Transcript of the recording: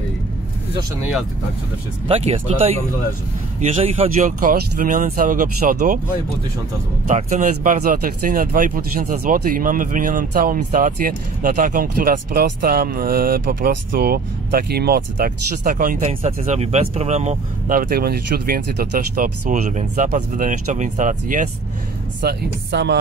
I z oszczędnej jazdy, tak, przede wszystkim. Tak jest. Tutaj Bo na tym nam zależy. Jeżeli chodzi o koszt wymiany całego przodu, 2,5 tysiąca złotych. Tak, cena jest bardzo atrakcyjna, 2,5 tysiąca złotych i mamy wymienioną całą instalację na taką, która sprosta po prostu takiej mocy, tak? 300 koni ta instalacja zrobi bez problemu, nawet jak będzie ciut więcej, to też to obsłuży, więc zapas wydajnościowy instalacji jest. Sama